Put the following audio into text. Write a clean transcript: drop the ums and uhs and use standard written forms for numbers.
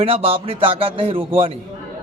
કોઈના બાપની તાકાત નહીં રોકવાની.